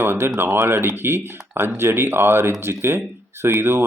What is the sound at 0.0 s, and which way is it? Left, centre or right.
Speech, right.